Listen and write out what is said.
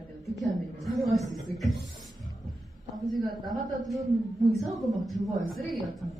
어떻게 하면 이걸 사용할 수 있을까? 아버지가 나갔다 들어오면 뭐 이상한 걸 막 들고 와요. 쓰레기 같은 거.